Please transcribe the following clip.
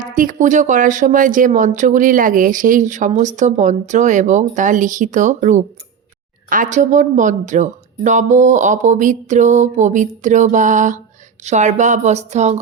কার্তিক পুজো করার সময় যে মন্ত্রগুলি লাগে সেই সমস্ত মন্ত্র এবং তার লিখিত রূপ। আচমন মন্ত্র: নম অপবিত্র পবিত্র বা সর্বাবস্থা।